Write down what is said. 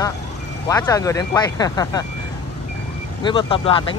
Quá trời người đến quay. Nguyên một tập đoàn bánh.